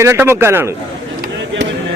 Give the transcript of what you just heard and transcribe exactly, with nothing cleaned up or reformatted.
പതിനെട്ട് മുക്കാലാണ്.